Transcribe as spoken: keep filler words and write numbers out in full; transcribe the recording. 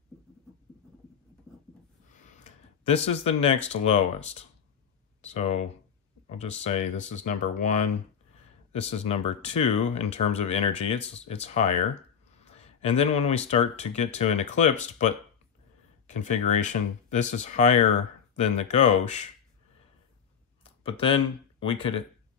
This is the next lowest. So I'll just say this is number one. This is number two in terms of energy. It's, it's higher. And then when we start to get to an eclipsed but configuration, this is higher than the gauche. But then we could